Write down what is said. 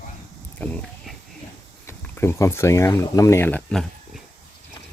กัน เพิ่มความสวยงามน้ำแน่ละนะครับ